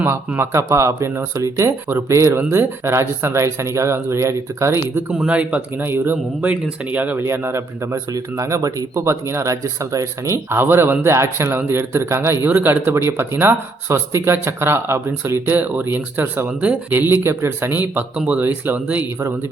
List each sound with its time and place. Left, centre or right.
0.0 s speech: right
5.1 s speech: centre
7.3 s speech: right
8.1 s speech: right
12.5 s speech: right